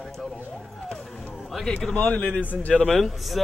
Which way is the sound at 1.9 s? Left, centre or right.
Left.